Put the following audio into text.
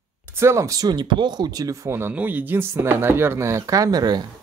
В целом все неплохо у телефона, но единственное, наверное, камеры.